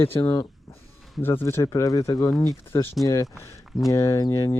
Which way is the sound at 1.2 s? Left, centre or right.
Left.